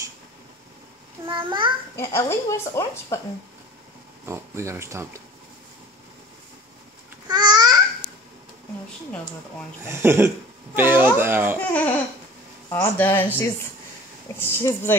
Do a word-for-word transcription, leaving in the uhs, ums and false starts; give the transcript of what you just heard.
Mama? Yeah, Ellie, where's the orange button? Oh, we got her stumped. Huh? No, she knows where the orange button is. Bailed out. All done. She's she's like.